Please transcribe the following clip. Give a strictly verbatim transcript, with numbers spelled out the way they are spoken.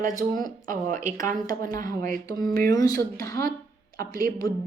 जो एकांतपणा हवा आहे तो मिळूनसुद्धा आपली बुद्धी.